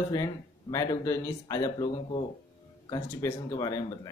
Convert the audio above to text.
Friend, मैं doctor Anees आज आप लोगों को कॉन्स्टिपेशन के बारे में बतलाएंगे।